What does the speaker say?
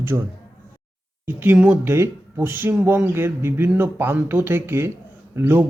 ইতিমধ্যে পশ্চিমবঙ্গের বিভিন্ন প্রান্ত থেকে লোক।